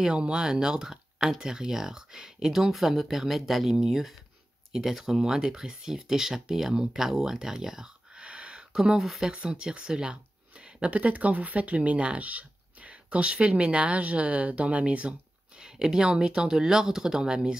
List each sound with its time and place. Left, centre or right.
0.0 s speech: right
8.7 s speech: centre
15.6 s speech: centre